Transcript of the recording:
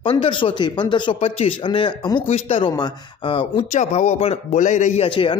1500થી 1525 અને અમુક વિસ્તારોમાં ઊંચા ભાવો પણ બોલાઈ રહ્યા છે.